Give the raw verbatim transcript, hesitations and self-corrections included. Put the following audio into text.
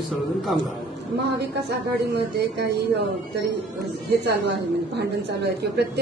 सर्वजण काम करणार. महाविकास आघाडीमध्ये काही अ, तरी अ, हे चालू आहे, म्हणजे भांडण चालू आहे किंवा प्रत्येक.